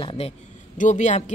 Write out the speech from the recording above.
दें। जो भी आपकी।